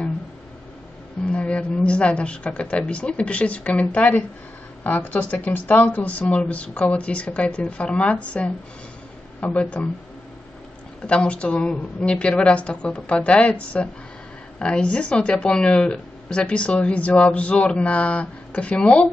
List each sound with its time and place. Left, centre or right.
1.2 s a woman's voice: centre
11.1 s speech: left